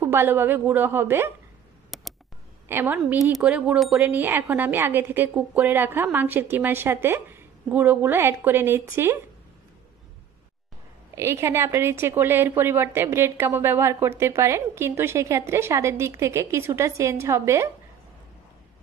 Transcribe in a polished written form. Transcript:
খুব ভালোভাবে গুঁড়ো হবে। এমন মিহি করে গুঁড়ো করে নিয়ে এখন আমি আগে থেকে কুক করে রাখা মাংসের কিমার সাথে গুঁড়োগুলো অ্যাড করে নিচ্ছি। এইখানে আপনার ইচ্ছে করলে এর পরিবর্তে ব্রেড ক্রামও ব্যবহার করতে পারেন, কিন্তু সেক্ষেত্রে স্বাদের দিক থেকে কিছুটা চেঞ্জ হবে।